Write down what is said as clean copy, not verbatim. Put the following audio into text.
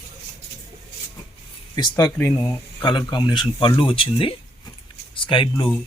పిస్తా green colour combination పళ్ళు వచ్చింది. Sky blue.